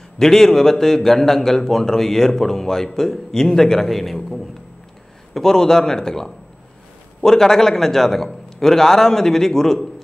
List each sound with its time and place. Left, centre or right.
0.2 s speech: centre
5.3 s speech: centre